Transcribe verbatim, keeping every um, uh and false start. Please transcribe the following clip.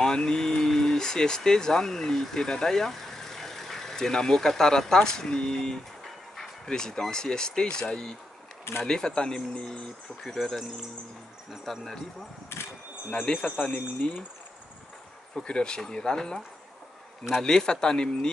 Ny C S T zany ny tenanay a dia namoaka taratasy ny président C S T izay nalefa tany amin'ny procureur ny Antananarivo, nalefa tany amin'ny procureur général, nalefa tany amin'ny.